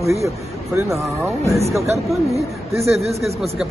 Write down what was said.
Rio. Eu falei, não, é esse que eu quero pra mim. Tem certeza que é esse que você quer?